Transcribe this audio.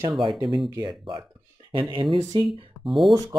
Vitamin K at birth. And NEC, most